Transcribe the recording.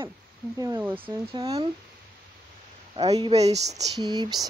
You can listen to him. Are you guys Teebs?